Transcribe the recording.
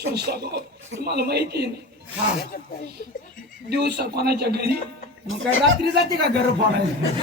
स्वभाव तुम्हाला माहिती आहे ना? हा. दिवसा कोणाच्या घरी? मग काय रात्री जाते का घर फोडायला?